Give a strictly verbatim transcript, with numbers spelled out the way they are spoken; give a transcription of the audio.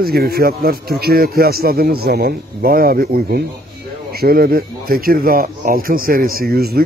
Gibi fiyatlar Türkiye'ye kıyasladığımız zaman bayağı bir uygun. Şöyle bir Tekirdağ altın serisi yüzlük.